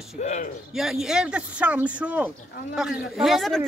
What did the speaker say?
Ya evdə sıçramış ol. Bax, elə bir.